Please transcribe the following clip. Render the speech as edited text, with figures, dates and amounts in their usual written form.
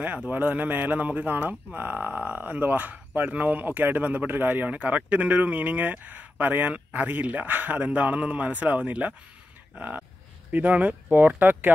അതുപോലെ തന്നെ മേലെ നമുക്ക് കാണാം എന്തുവാ പഠനവും ഒക്കെ ആയിട്ട് ബന്ധപ്പെട്ടൊരു കാര്യമാണ്. കറക്റ്റ് ഇതിന്റെ ഒരു മീനിങ് പറയാൻ അറിയില്ല, അതെന്താണെന്നൊന്നും മനസ്സിലാവുന്നില്ല. ഇതാണ് പോർട്ട.